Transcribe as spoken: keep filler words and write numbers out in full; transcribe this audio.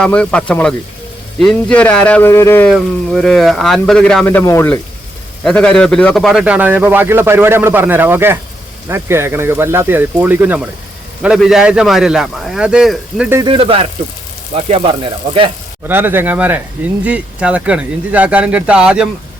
പച്ചമുളക്, ഇഞ്ചി ഒരു അര ഒരു ഒരു അൻപത് ഗ്രാമിന്റെ മുകളിൽ, ഏസ കറിവേപ്പില, ഇതൊക്കെ പാടിട്ടാണ്. ഇപ്പോൾ ബാക്കിയുള്ള പരിപാടി നമ്മൾ പറഞ്ഞുതരാം. ഓക്കെ, ഞാൻ കേൾക്കണ വല്ലാത്ത മതി, പൊളിക്കും നമ്മൾ. നിങ്ങൾ വിചാരിച്ച മാതിരിയല്ല അത്. എന്നിട്ട് ഇത് ഇവിടെ പരട്ടും, ബാക്കി ഞാൻ പറഞ്ഞുതരാം. ഓക്കെ, പ്രധാന ചെങ്ങന്മാരെ, ഇഞ്ചി ചതക്കാണ്. ഇഞ്ചി ചാക്കാനിന്റെ അടുത്ത് ആദ്യം.